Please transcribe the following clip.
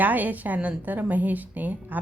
या यशानंतर महेशने.